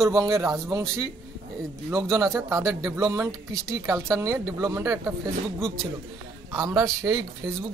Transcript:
উত্তরবঙ্গের রাজবংশী লোকজন আছে, তাদের ডেভেলপমেন্ট, কৃষ্টি কালচার নিয়ে ডেভেলপমেন্টের একটা ফেসবুক গ্রুপ ছিল। আমরা সেই ফেসবুক।